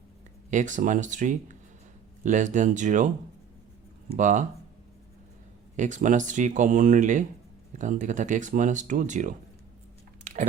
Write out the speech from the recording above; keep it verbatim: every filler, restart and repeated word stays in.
X minus three less than zero বা x minus three common নিলে এখান থেকে থাকে x minus two zero. এটা।